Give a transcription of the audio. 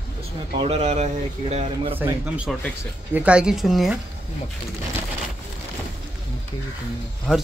उसमें पाउडर आ रहा है, कीड़ा आ रहा है, मगर अपना एकदम सोटेक्स है। ये काय की चुन्नी है? मक्के की चुन्नी है। हर।